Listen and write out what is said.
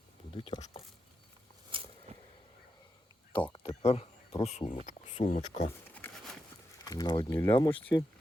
Буде тяжко. Так, тепер про сумочку. Сумочка на одній лямочці.